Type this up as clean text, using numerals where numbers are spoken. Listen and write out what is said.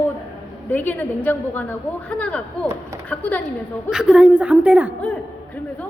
네 개는 냉장 보관하고 하나 갖고 다니면서 갖고 다니면서 아무 때나. 네, 그러면서.